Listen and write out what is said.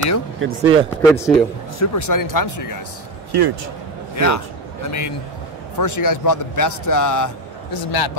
You? Good to see you. Great to see you. Super exciting times for you guys. Huge. Yeah. Huge. I mean, first you guys brought the best, this is Matt,